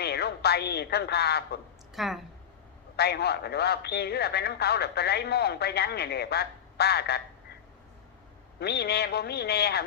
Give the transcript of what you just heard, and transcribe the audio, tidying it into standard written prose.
ลงไปเทิงท่าพุ่น ค่ะ ไปฮอดก็ว่าขี่เรือไปนำเขาแล้วไปไล่มองไปหยังนี่แหละว่าป้าก็มีแน่บ่มีแน่ค่ะ